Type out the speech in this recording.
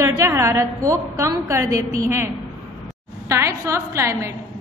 दर्जा हरारत को कम कर देती हैं। Types of climate.